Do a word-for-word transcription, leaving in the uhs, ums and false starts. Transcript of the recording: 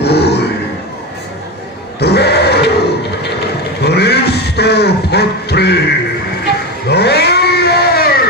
Krista Patri.